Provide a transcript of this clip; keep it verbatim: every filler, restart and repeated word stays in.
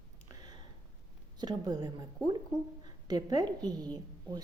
Зробили ми кульку, тепер її ось.